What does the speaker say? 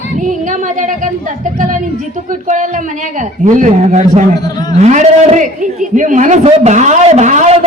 ನೀ ಹಿಂಗ ಮಾತಾಡಕಂತ ದತ್ತಕ್ಕಲ್ಲ, ನಿನ್ ಜಿತಕ್ ಇಟ್ಕೊಳಲ್ಲ ಮನ್ಯಾಗ. ಇಲ್ರಿ ದೊಡ್ಡ ಸ್ವಾಮಿ, ಮಾಡಬೇಡ್ರಿ. ನಿಮ್ ಮನಸ್ಸು ಬಾಳ ಬಾಳ.